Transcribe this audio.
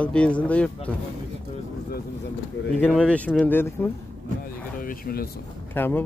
Benzinda yuribdi. 25 million dedikmi? Ha, 25 million so'm. Kami.